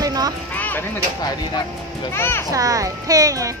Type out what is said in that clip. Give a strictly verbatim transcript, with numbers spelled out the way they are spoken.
เลยเนาะ แต่นี่มันจะขายดีนะเหลือแค่ ใช่ เท่ไง